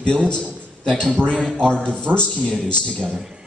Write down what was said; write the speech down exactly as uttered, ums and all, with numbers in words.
Built that can bring our diverse communities together.